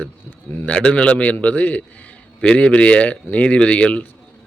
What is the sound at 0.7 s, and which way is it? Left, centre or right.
Speech, left.